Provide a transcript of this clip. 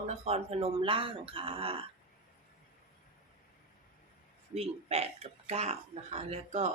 นครพนมล่างค่ะ วิ่ง8กับ9นะคะ แล้วก็